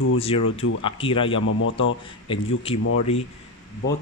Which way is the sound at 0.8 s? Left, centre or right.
Centre.